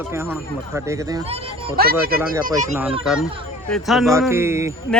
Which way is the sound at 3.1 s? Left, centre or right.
Centre.